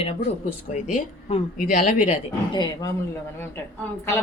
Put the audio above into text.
అయినప్పుడు పూసుకో. ఇది ఇది అలవీరాది, అంటే మామూలుగా మనం ఏమంటాం.